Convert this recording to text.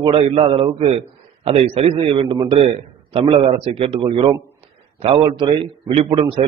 கூட இல்லாத அளவுக்கு அதை சரி செய்ய வேண்டும் என்று தமிழக அரசை கேட்டுக்கொள்கிறோம். காவல்துறை விழிப்புடன்.